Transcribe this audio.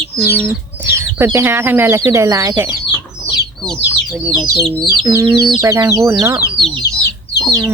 เพิ่นไปหาทางใดล่ะคือได้หลายแท้ ผู้พอดีในตี ไปทางพุ่นเนาะ อืม